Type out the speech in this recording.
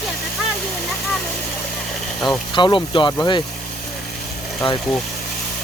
เกี่ยวกับข้าวยืนนะข้าวล้มเกี่ยว เอาเข้าร่มจอดวะเฮ้ย ตายกู